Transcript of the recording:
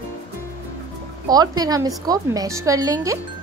और फिर हम इसको मैश कर लेंगे।